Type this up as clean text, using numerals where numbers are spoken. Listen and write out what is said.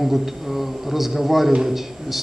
Могут разговаривать с